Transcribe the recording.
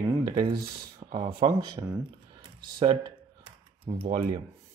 That is a function set volume.